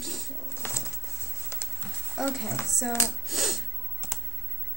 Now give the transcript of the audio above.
Okay, so.